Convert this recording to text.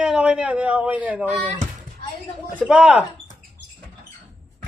Yan, okay na yan, okay na yan, okay na yan. Isa pa!